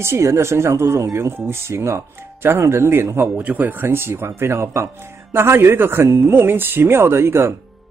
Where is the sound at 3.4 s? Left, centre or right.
Right.